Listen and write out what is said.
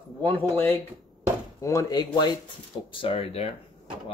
One whole egg, one egg white. Oh, sorry there.